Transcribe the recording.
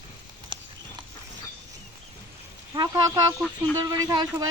খাও খাও খাও, খুব সুন্দর করে খাও সবাই।